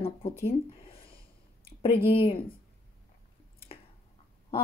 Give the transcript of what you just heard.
На Путин. Преди